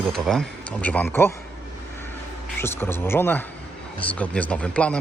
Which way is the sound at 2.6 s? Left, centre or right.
Centre.